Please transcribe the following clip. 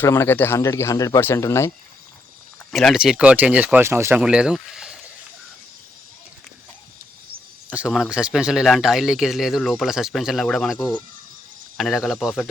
కూడా మనకైతే 100కి 100% ఉన్నాయి. ఇలాంటి seat cover change చేసుకోవాల్సిన అవసరం కూడా లేదు. సో మనకు సస్పెన్షన్లో ఎలాంటి ఆయిల్ లీకేజ్ లేదు. లోపల సస్పెన్షన్లో కూడా మనకు అన్ని రకాల పర్ఫెక్ట్.